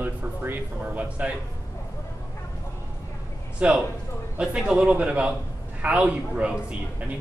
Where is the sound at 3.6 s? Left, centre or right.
Centre.